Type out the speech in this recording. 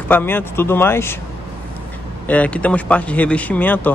Equipamento e tudo mais. Aqui temos parte de revestimento, ó.